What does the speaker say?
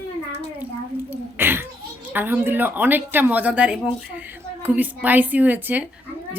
আলহামদুলিল্লাহ অনেকটা মজাদার এবং খুবই স্পাইসি হয়েছে।